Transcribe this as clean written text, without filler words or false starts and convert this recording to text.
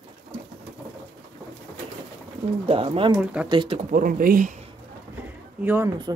Da, mai mult tata este cu porumbei. Eu nu sunt.